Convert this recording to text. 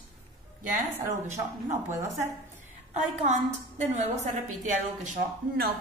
Yes, algo que yo no puedo hacer. I can't, de nuevo se repite algo que yo no